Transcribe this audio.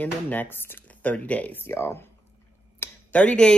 In the next 30 days, y'all. 30 days.